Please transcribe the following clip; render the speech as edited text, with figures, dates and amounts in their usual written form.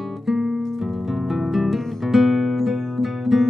(no speech)